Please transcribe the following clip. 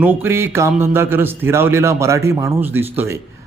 नोकरी कामधंदा करत स्थिरावलेला मराठी माणूस दिसतोय.